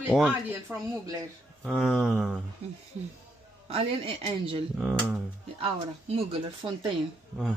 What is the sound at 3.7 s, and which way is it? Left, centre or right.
Speech, right.